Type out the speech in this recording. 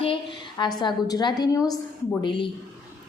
Asha Gujarati news, Bodeli.